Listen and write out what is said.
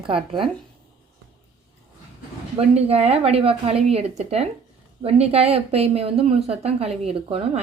காட்டுறேன். வெண்டைக்காயை வடிவாக கழுவி எடுத்துட்டேன். வெண்டைக்காயை எப்பயுமே வந்து முழுசாக தான் கழுவி எடுக்கணும்.